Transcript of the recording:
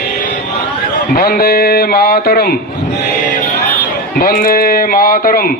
বন্দে মাতরম, বন্দে মাতরম।